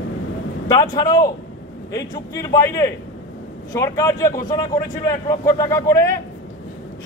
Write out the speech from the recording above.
তাছাড়াও এই চুক্তির বাইরে সরকার যে ঘোষণা করেছিল 1 লক্ষ টাকা করে।